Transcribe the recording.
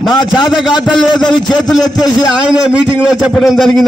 మా చేత కాటలేదని చేతులు ఎత్తేసి ఆయనే మీటింగ్ లో చెప్పడం జరిగింది.